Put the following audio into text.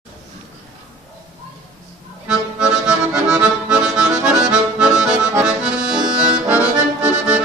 (no speech)